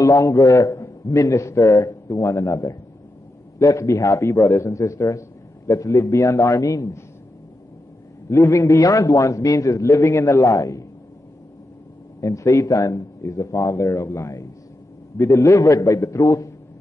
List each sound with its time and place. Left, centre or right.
0.0 s a man's voice: left
8.3 s a man's voice: left
12.2 s a man's voice: left